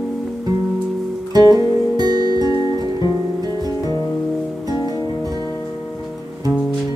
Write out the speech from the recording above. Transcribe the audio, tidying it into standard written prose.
(no speech)